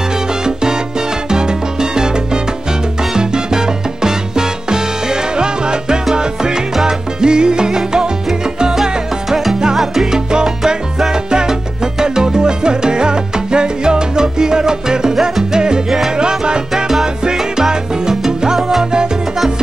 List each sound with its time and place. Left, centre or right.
0.4 s salsa music: centre
9.8 s salsa music: centre